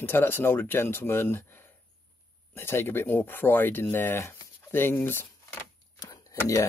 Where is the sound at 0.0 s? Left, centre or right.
Left.